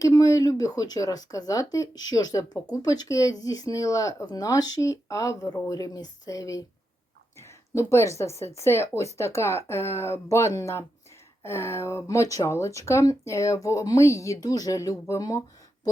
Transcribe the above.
Мої любі, хочу розказати, що ж за покупочки я здійснила в нашій Аврорі місцевій. Ну, перш за все, це ось така банна мочалочка. Ми її дуже любимо.